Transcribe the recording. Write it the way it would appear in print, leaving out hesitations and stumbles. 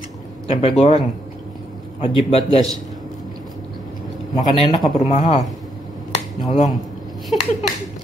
Tempe goreng. Wajib banget guys. Makan enak gak perlu mahal. Nyolong.